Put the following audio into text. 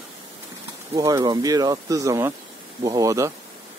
Bu hayvan bir yere attığı zaman bu havada.